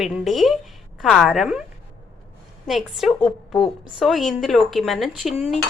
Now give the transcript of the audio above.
పిండి, కారం, నెక్స్ట్ ఉప్పు. సో ఇందులోకి మనం చిన్ని